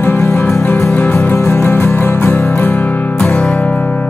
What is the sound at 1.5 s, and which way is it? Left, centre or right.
Music, left.